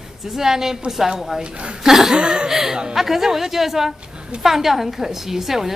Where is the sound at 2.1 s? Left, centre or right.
Right.